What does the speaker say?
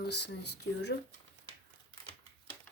Olmasını istiyorum.